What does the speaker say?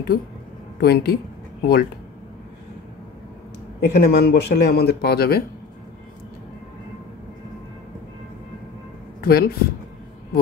20 volt. এখানে মান বসালে আমাদের পাওয়া যাবে 12।